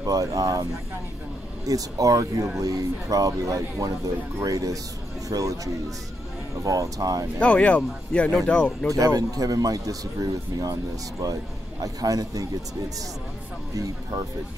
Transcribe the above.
But it's arguably probably like one of the greatest trilogies of all time. Oh yeah, no doubt, no doubt. Kevin might disagree with me on this, but I kind of think it's the perfect